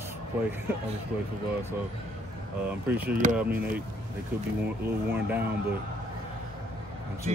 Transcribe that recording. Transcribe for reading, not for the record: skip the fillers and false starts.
Play. I just play football, so I'm pretty sure. Yeah, I mean they could be a little worn down, but I'm sure.